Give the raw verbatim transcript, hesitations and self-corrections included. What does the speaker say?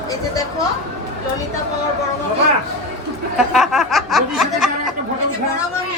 এই যে দেখো ললিতা পাওয়ার বড় মামি। এই যে বড় মামি।